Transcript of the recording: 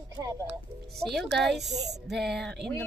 See you guys there in the